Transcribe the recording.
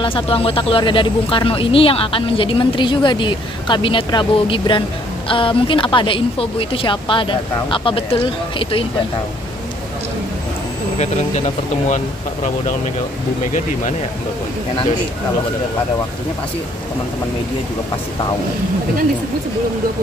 Salah satu anggota keluarga dari Bung Karno ini yang akan menjadi menteri juga di kabinet Prabowo Gibran. Mungkin apa ada info Bu itu siapa dan apa betul itu info? Tidak tahu. Terkait rencana pertemuan Pak Prabowo dengan Bu Mega di mana ya Mbak Puan? Ya nanti kalau sudah pada waktunya pasti teman-teman media juga pasti tahu. Tapi kan disebut sebelum